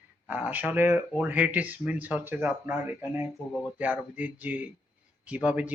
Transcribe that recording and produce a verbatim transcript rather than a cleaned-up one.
আসলে old heritage means হচ্ছে যে আপনার এখানে পূর্ববর্তী আরবিদের যে কিভাবে।